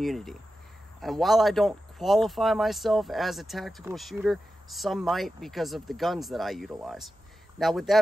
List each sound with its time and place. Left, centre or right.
0.0 s speech: centre